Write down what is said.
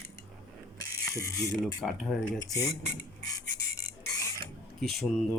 সবজিগুলো কাটা হয়ে গেছে, কি সুন্দর।